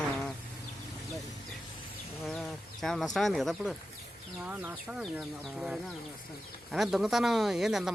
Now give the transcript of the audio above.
చాలా నష్టమైంది కదా అప్పుడు. నష్టమే, అప్పుడైనా నష్టం. అయినా దొంగతనం ఏంది అంత?